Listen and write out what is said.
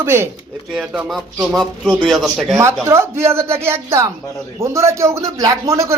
এই পেয়ারটা মাত্র মাত্র 2000 টাকা। মাত্র 2000 টাকা একদম। বন্ধুরা, কেউ কিন্তু ব্ল্যাক মনে করে।